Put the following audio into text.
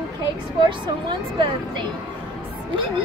Cakes for someone's birthday. Mini.